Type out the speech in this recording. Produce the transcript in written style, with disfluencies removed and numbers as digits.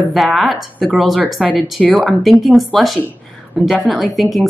That. The girls are excited too. I'm thinking slushy. I'm definitely thinking